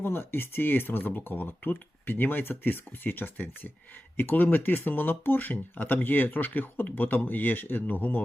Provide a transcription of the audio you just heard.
І з цієї сторони заблоковано. Тут піднімається тиск у цій частинці. І коли ми тиснемо на поршень, а там є трошки ход, бо там є, ну, гумова.